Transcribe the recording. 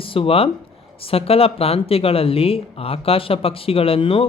ಸಕಲ ಪ್ರಾಂತ್ಯಗಳಲ್ಲಿ ಆಕಾಶಪಕ್ಷಿಗಳನ್ನು.